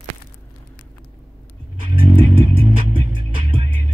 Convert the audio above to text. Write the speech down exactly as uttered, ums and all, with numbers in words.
(no speech)